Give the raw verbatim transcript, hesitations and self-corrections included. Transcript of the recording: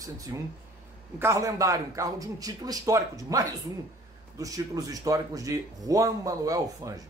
novecentos e um. Um carro lendário, um carro de um título histórico, de mais um dos títulos históricos de Juan Manuel Fangio.